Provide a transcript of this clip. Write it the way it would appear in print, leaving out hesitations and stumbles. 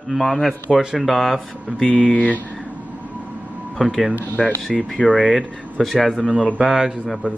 Mom has portioned off the pumpkin that she pureed. So she has them in little bags. She's gonna put the